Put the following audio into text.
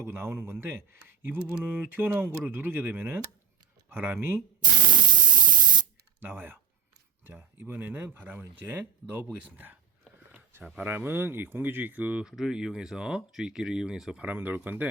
하고 나오는 건데 이 부분을 튀어나온 거를 누르게 되면은 바람이 나와요. 자, 이번에는 바람을 이제 넣어 보겠습니다. 자, 바람은 이 공기주입기를 이용해서 바람을 넣을 건데.